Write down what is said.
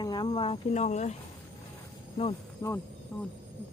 งามว่าพี่น้องเอ้ย โน่นโน่นโน่น